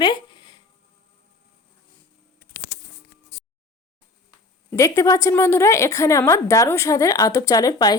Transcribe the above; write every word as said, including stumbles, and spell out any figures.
দেখতে পাচ্ছেন বন্ধুরা, এখানে আমার দারুণ স্বাদের আতপ চালের পায়েস।